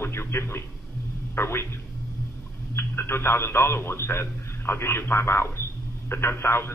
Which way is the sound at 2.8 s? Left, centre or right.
Left.